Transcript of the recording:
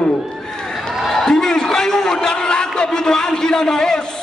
तिमी कयौँ डरलाग्दो विद्वान किन नहोस्।